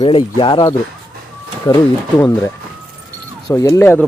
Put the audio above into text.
ವೇಳೆ ಯಾರಾದರೂ ಕರು ಇತ್ತು ಅಂದರೆ, ಸೊ ಎಲ್ಲೇ ಆದರೂ.